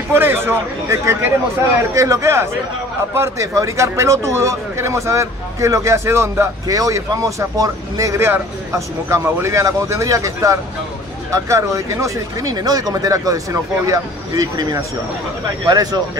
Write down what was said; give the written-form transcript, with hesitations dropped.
Por eso es que queremos saber qué es lo que hace. Aparte de fabricar pelotudos, queremos saber qué es lo que hace Donda, que hoy es famosa por negrear a su mucama boliviana, cuando tendría que estar a cargo de que no se discrimine, no de cometer actos de xenofobia y discriminación. Para eso.